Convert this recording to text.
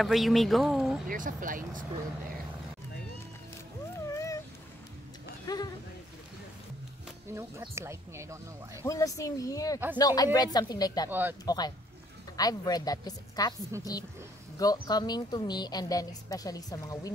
You may go. There's a flying school there. You know, cats like me. I don't know why. Uy, the same here. No, I've read something like that. What? Okay. I've read that because cats keep coming to me and then especially sa mga